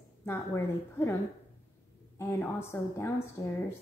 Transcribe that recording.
not where they put them. And also downstairs,